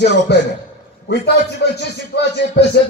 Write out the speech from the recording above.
Europene. Uitați-vă în ce situație e PSD.